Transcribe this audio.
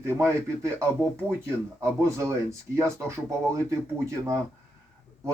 Має піти або Путін, або Зеленський. Ясно, що повалити Путіна.